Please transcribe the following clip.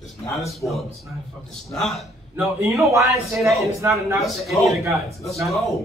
It's not a sport. No, it's not a fucking sport. It's not. No, and you know why I say that? And it's not a knock to any of the guys. Let's go.